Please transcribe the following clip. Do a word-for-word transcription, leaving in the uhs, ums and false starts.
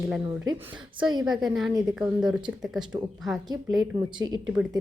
ನೋಡಿರಿ. ಸೊ ಇವಾಗ ನಾನು ಇದಕ್ಕೆ ಒಂದು ರುಚಿಗೆ ತಕ್ಕಷ್ಟು ಉಪ್ಪು ಹಾಕಿ ಪ್ಲೇಟ್ ಮುಚ್ಚಿ ಇಟ್ಟುಬಿಡ್ತೀನಿ.